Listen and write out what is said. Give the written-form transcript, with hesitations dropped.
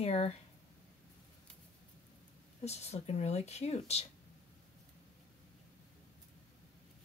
Here. This is looking really cute.